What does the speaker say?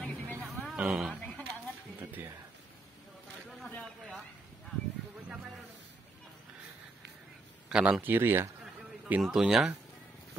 Itu dia. Kanan kiri ya, pintunya.